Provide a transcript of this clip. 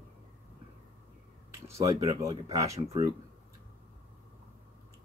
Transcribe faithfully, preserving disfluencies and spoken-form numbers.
Slight bit of like a passion fruit.